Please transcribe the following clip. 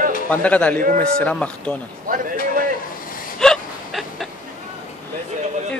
Πάντα καταλήγουμε σε ένα McDonald's.